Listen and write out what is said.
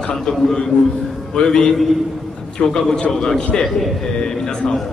監督および強化部長が来て、皆さんを。